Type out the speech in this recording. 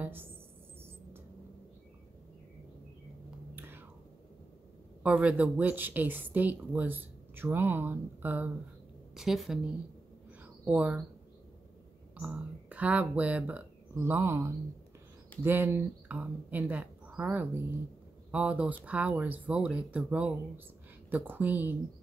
Over the which a stake was drawn of Tiffany or cobweb lawn. Then in that parley, all those powers voted the rose, the queen.